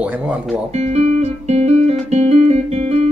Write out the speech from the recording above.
Hammer on pull off.